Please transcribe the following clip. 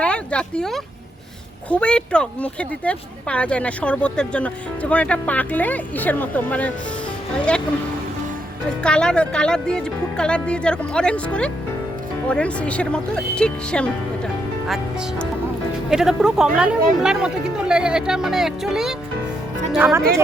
জাতীয় খুবই টক, মুখে দিতে পারা যায় না শরবতের জন্য। যেমন এটা পাকলে ইসের মতো, মানে এক কালার কালার দিয়ে, ফুড কালার দিয়ে যেরকম অরেঞ্জ করে, অরেঞ্জ ইসের মতো ঠিক সেম এটা। আচ্ছা, এটা তো পুরো কমলা লেবু। কমলার মতো, কিন্তু এটা মানে অ্যাকচুয়ালি আমার তো।